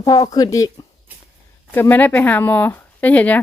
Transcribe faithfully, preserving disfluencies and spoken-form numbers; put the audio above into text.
พอขึ้นอีก เกิดไม่ได้ไปหาหมอจะเห็นยัง